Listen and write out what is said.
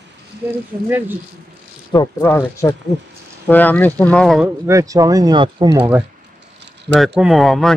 Vereceğim, vereceğim. To prave čak. To ja mislim malo veća linija od kumove. Da je kumova manja.